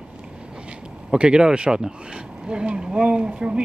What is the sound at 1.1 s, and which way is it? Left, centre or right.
Speech, right.